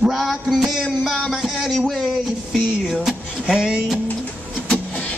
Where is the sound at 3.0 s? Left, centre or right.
Centre.